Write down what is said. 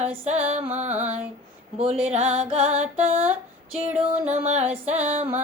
माय, बोले रागात चिडून म्हाळसा.